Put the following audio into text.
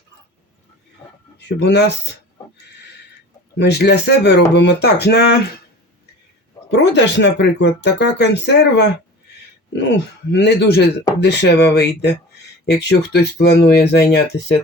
Щоб у нас, ми ж для себе робимо так, на продаж, наприклад, така консерва, ну, не дуже дешева вийде, якщо хтось планує зайнятися.